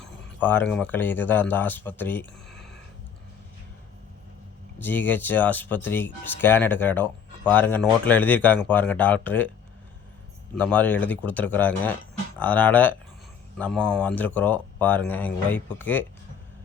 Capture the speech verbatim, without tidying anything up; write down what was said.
பாருங்கள் மக்களே, இதுதான் அந்த ஆஸ்பத்திரி, ஜிஹெச் ஆஸ்பத்திரி, ஸ்கேன் எடுக்கிற இடம். பாருங்கள், நோட்டில் எழுதியிருக்காங்க பாருங்கள், டாக்டரு இந்த மாதிரி எழுதி கொடுத்துருக்குறாங்க. அதனால் நம்ம வந்திருக்கிறோம். பாருங்கள், எங்கள் ஒய்ஃபுக்கு.